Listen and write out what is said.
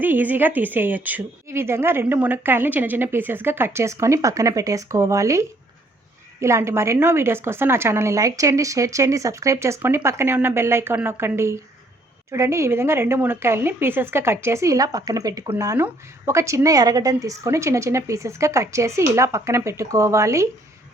ఈజీగా తీసేయచ్చు. ఈ విధంగా రెండు మునక్కాయలని చిన్న చిన్న పీసెస్గా కట్ చేసుకొని పక్కన పెట్టేసుకోవాలి. ఇలాంటి మరెన్నో వీడియోస్ కోసం నా ఛానల్ని లైక్ చేయండి, షేర్ చేయండి, సబ్స్క్రైబ్ చేసుకోండి. పక్కనే ఉన్న బెల్ ఐకాన్ నొక్కండి. చూడండి, ఈ విధంగా రెండు మునక్కాయలని పీసెస్గా కట్ చేసి ఇలా పక్కన పెట్టుకున్నాను. ఒక చిన్న ఎర్రగడ్డను తీసుకొని చిన్న చిన్న పీసెస్గా కట్ చేసి ఇలా పక్కన పెట్టుకోవాలి.